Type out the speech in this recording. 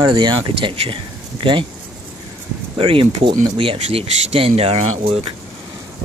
Part of the architecture, okay? Very important that we actually extend our artwork.